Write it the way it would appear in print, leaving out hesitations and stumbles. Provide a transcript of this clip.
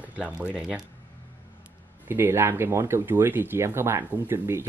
Cách làm mới này nhé. Thì để làm cái món kẹo chuối thì chị em các bạn cũng chuẩn bị.